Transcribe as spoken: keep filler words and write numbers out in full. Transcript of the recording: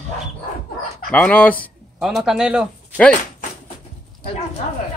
Vámonos. Vámonos, Canelo. ¡Hey!